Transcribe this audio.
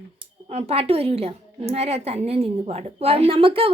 പാട്ട് വരൂല, അന്നേരം തന്നെ നിന്ന് പാടും. നമുക്ക്.